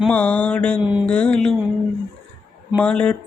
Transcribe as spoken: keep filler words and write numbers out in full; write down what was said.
மாடங்களும் மலர்.